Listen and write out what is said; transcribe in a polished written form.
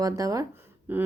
দাবার।